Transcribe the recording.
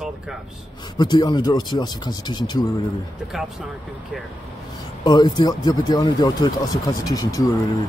Call the cops. But they honor the also Constitution too or whatever. The cops aren't going to care. But they honor the also Constitution too or whatever.